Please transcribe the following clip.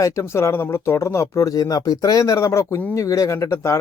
ഐറ്റംസുകളാണ് നമ്മൾ തുടർന്ന് അപ്ലോഡ് ചെയ്യുന്നത്. അപ്പോൾ ഇത്രയും നേരം നമ്മുടെ കുഞ്ഞു വീഡിയോ കണ്ടിട്ട് താഴെ